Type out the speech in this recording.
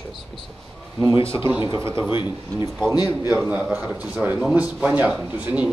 Список. Ну, моих сотрудников это вы не вполне верно охарактеризовали, но мысль понятна. То есть они